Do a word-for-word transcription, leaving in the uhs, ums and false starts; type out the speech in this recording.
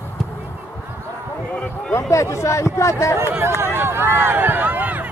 Run back, Josiah. You got that.